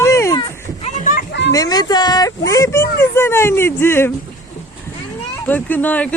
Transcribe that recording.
Evet. Mehmet Alp, neye bindin sen anneciğim? Bakın arkadaşlar.